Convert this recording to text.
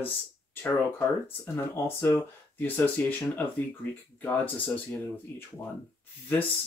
Tarot cards, and then also the association of the Greek gods associated with each one. This